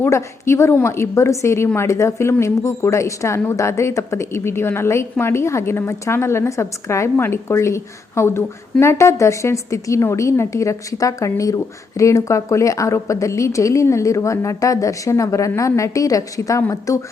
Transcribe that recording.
ಕೂಡ ಇವರು ಇಬ್ಬರು ಸೇರಿ ಮಾಡಿದ ಫಿಲ್ಮ್ ನಿಮಗೂ ಕೂಡ ಇಷ್ಟ ಅನ್ನೋದಾದರೆ ತಪ್ಪದೆ ಈ ವಿಡಿಯೋನ ಲೈಕ್ ಮಾಡಿ, ಹಾಗೆ ನಮ್ಮ ಚಾನಲನ್ನು ಸಬ್ಸ್ಕ್ರೈಬ್ ಮಾಡಿಕೊಳ್ಳಿ. ಹೌದು, ನಟ ದರ್ಶನ್ ಸ್ಥಿತಿ ನೋಡಿ ನಟಿ ರಕ್ಷಿತಾ ಕಣ್ಣೀರು. ರೇಣುಕಾ ಕೊಲೆ ಆರೋಪದಲ್ಲಿ ಜೈಲಿನಲ್ಲಿರುವ ನಟ ದರ್ಶನ್ ಅವರನ್ನ ನಟಿ ರಕ್ಷಿತಾ ಮತ್ತು